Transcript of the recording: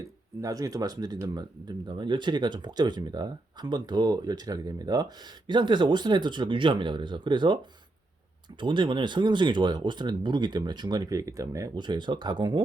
나중에 또 말씀드립니다만 열처리가 좀 복잡해집니다. 한 번 더 열처리하게 됩니다. 이 상태에서 오스테나이트 도출을 유지합니다. 그래서 좋은 점이 뭐냐면 성형성이 좋아요. 오스테나이트 무르기 때문에 중간이 비어있기 때문에 우수해서 가공 후.